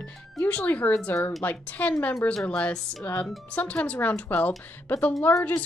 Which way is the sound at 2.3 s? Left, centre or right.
Centre.